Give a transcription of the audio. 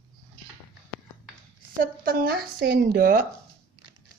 Setengah sendok.